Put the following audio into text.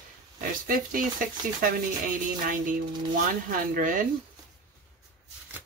There's 50, 60, 70, 80, 90, 100.